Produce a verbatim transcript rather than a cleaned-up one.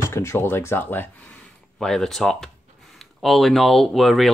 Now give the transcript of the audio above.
Controlled exactly via the top. All in all, we're really